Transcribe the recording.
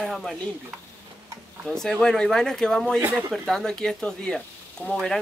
Dejar más limpio. Entonces, bueno, hay vainas que vamos a ir despertando aquí estos días. Como verán,